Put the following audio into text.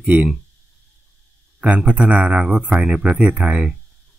จีน การพัฒนารางรถไฟในประเทศไทย